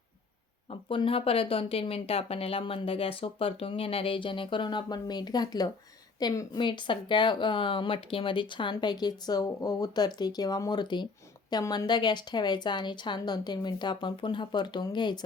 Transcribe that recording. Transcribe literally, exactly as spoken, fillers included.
पुन्हा परत दोन तीन मिनटं आपण याला मंद गॅसवर परतून घेणार आहे, जेणेकरून आपण मीठ घातलं ते मीठ सगळ्या मटकीमध्ये छानपैकी चव उतरते किंवा मुरते. त्या मंद गॅस ठेवायचा आणि छान दोन तीन मिनटं आपण पुन्हा परतून घ्यायचं.